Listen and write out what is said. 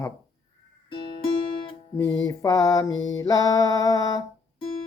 ครับ มีฟามีลา